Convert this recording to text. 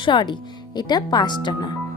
Sorry, এটা পাঁচটা না।